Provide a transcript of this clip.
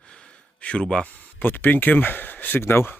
Śruba. Pod pieńkiem sygnał.